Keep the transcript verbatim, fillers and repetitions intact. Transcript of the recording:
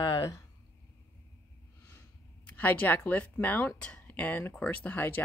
Uh, hijack lift mount, and of course the hijack.